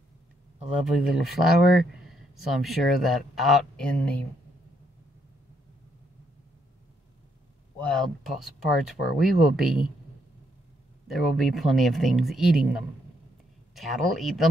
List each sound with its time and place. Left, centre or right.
0.9 s speech: centre
7.8 s speech: centre
11.1 s speech: centre